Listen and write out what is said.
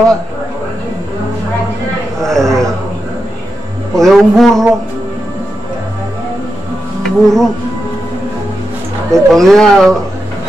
Cogía un burro, le ponía.